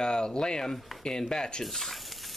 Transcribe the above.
lamb in batches.